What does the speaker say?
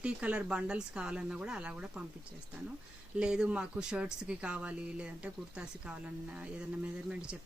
Colour bundles కావాలన్నా కూడా అలా కూడా పంపించేస్తాను. లేదు మాకు షర్ట్స్కి కావాలి, లేదంటే కుర్తాస్కి కావాలన్నా ఏదన్నా మెజర్మెంట్.